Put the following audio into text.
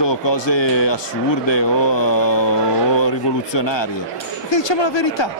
Cose assurde o rivoluzionarie, perché diciamo la verità.